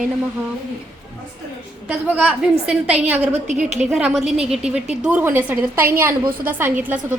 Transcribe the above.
नमः. त्याच बघा, भीमसेन ताईनी अगरबत्ती घेतली घरामधली निगेटिव्हिटी दूर होण्यासाठी. तर ताईनी अनुभव सुद्धा सांगितलाच होता.